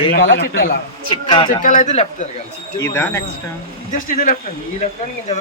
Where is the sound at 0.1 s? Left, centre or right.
Left.